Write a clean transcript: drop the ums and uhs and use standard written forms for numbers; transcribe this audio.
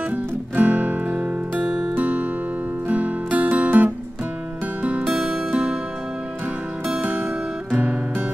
(no speech)